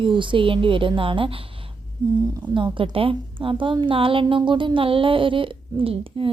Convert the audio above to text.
Use ചെയ്യേണ്ടി വരുമെന്നാണ്. നോക്കട്ടെ. അപ്പം നാലെണ്ണം കൂടി നല്ല ഒരു.